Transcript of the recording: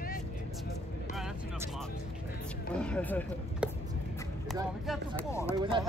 All right, that's enough lobs. Is that, we got to 4. Wait, was that?